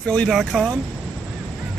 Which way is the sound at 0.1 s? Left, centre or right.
Centre.